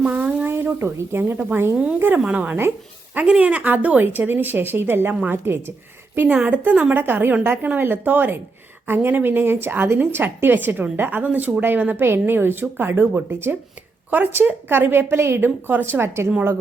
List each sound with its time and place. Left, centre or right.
0.0 s a sound: right
0.4 s speech: right
1.7 s a woman's voice: centre
2.0 s a woman's voice: right
2.2 s a woman's voice: right
6.2 s a woman's voice: right
7.0 s a woman's voice: right
16.0 s a woman's voice: right